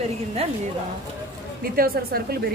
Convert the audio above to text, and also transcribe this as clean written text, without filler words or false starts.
పెరిగిందా లేదా? నిత్యావసర సరుకులు.